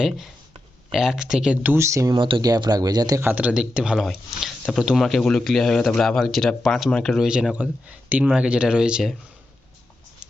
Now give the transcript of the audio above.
1 থেকে 2 সেমি মতো গ্যাপ রাখবে, যাতে খাতাটা দেখতে ভালো হয়। তারপর 2 মার্কেরগুলো ক্লিয়ার হয়ে গেল। তারপরে আবার যেটা 5 মার্কের রয়েছে না কত 3 মার্কের যেটা রয়েছে।